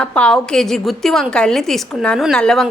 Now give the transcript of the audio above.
పావు కేజీ గుత్తి వంకాయల్ని తీసుకున్నాను. నల్ల వంకాయ.